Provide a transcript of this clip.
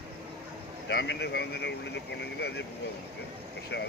ഡാമിന്റെ സൗന്ദര്യം ഉള്ളിൽ പോകണമെങ്കിൽ അതേ പോവാം നമുക്ക്. പക്ഷെ.